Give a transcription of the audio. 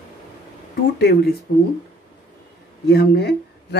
2 table spoon ये हमने।